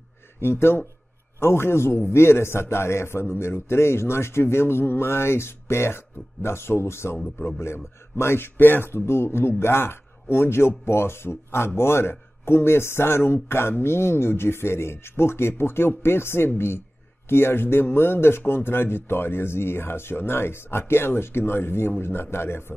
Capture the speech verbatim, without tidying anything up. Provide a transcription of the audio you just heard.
Então, ao resolver essa tarefa número três, nós estivemos mais perto da solução do problema, mais perto do lugar onde eu posso agora começar um caminho diferente. Por quê? Porque eu percebi que as demandas contraditórias e irracionais, aquelas que nós vimos na tarefa